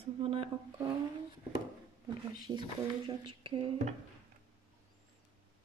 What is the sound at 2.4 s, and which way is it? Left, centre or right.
Speech, centre.